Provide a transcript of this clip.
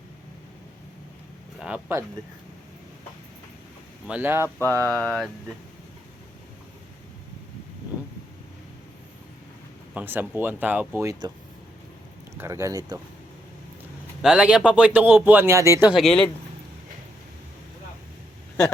Lapad. Malapad. Pang-sampuan tao po ito. Karga nito. Lalagyan pa po itong upuan nga dito sa gilid.